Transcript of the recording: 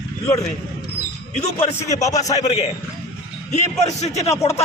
ಇಲ್ಲಿ ನೋಡ್ರಿ, ಇದು ಪರಿಸ್ಥಿತಿ ಬಾಬಾ ಸಾಹೇಬರಿಗೆ. ಈ ಪರಿಸ್ಥಿತಿನ ಕೊಡ್ತಾ.